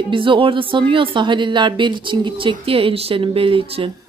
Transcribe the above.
Bizi orada sanıyorsa Haliller bel için gidecek diye eniştenin beli için.